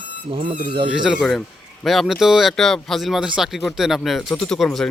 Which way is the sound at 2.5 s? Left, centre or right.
Centre.